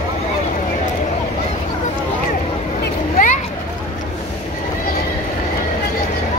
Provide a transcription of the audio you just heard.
It's red.